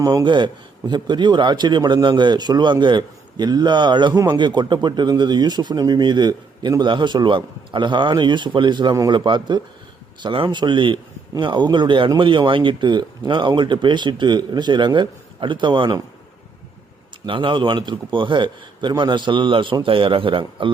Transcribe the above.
அவங்க மிகப்பெரிய ஒரு ஆச்சரியம் அடைந்தாங்க. சொல்லுவாங்க, எல்லா அழகும் அங்கே கொட்டப்பட்டிருந்தது யூசுப் நபி மீது என்பதாக சொல்லுவாங்க. அழகான யூசுப் அலைஹிஸ்ஸலாம் அவங்கள பார்த்து சலாம் சொல்லி அவங்களுடைய அனுமதியை வாங்கிட்டு அவங்கள்ட்ட பேசிட்டு என்ன செய்கிறாங்க, அடுத்த வானம் நாலாவது வானத்திற்கு போக பெருமானார் ஸல்லல்லாஹு அலைஹி வஸல்லம் தயாராகிறாங்க.